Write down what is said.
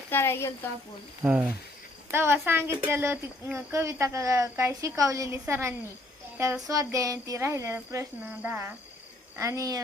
करायला गेलतो आपण. तेव्हा सांगितलेलं ती कविता काय शिकवलेली सरांनी, त्याचा स्वाध्याय ती राहिलेला प्रश्न 10 आणि.